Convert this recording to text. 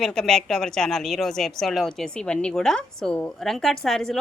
Welcome back to our channel. ఈ రోజు ఎపిసోడ్లో వచ్చేసి ఇవన్నీ కూడా సో రంకాట్ శారీస్లో.